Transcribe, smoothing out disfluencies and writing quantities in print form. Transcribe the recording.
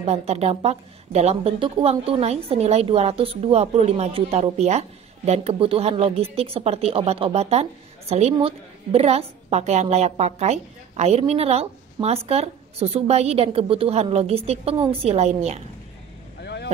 Korban terdampak dalam bentuk uang tunai senilai 225 juta rupiah dan kebutuhan logistik seperti obat-obatan, selimut, beras, pakaian layak pakai, air mineral, masker, susu bayi, dan kebutuhan logistik pengungsi lainnya.